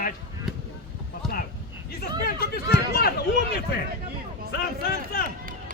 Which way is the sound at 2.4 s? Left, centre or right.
Left.